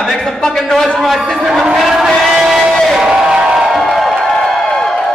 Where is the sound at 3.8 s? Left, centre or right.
Centre.